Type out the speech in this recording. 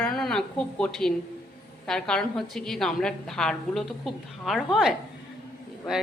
না খুব কঠিন, তার কারণ হচ্ছে কি গামলার ধারগুলো তো খুব ধার হয়। এবার।